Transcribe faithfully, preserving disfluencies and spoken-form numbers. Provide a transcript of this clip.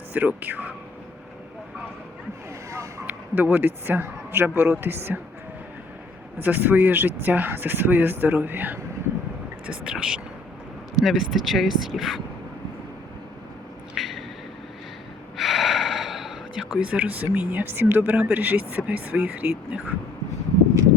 Років. Доводиться вже боротися за своє життя, за своє здоров'я. Це страшно. Не вистачає слів. Дякую за розуміння. Всім добра, бережіть себе і своїх рідних.